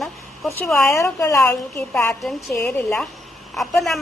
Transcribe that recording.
കുറച്ച് വയറൊക്കെ ഉള്ള ആളുകൾക്ക് ഈ പാറ്റേൺ ചേരില്ല. അപ്പം.